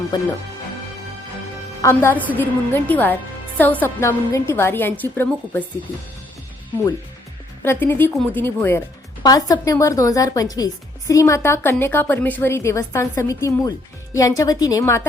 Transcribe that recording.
संपन्न. आमदार सुधीर मुनगंटीवार, सौ सपना मुनगंटीवार यांची प्रमुख उपस्थिती. मूल प्रतिनिधी कुमुदिनी भोयर. 5 सप्टेंबर 2025, श्रीमाता कन्यका परमेश्वरी देवस्थान समिती मूल यांच्या वतीने माता.